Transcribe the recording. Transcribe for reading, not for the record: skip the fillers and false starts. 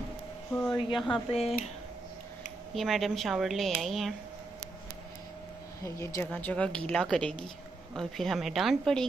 और यहाँ पे ये मैडम शावर ले आई हैं, ये जगह जगह गीला करेगी और फिर हमें डांट पड़ेगी।